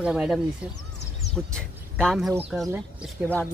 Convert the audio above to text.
Madam जी से कुछ काम है वो कर लें, इसके बाद।